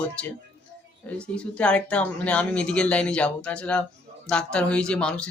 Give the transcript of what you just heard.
হচ্ছে। সেই সূত্রে আরেকটা মানে আমি মেডিকেল লাইনে যাব। তাছাড়া ডাক্তার হয়ে যে মানুষের।